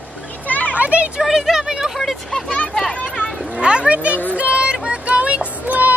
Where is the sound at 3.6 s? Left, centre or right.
Centre.